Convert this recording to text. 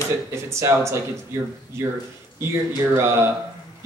If it sounds like it's your